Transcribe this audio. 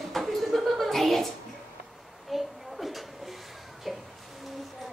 Dang it. Eight, no. Okay.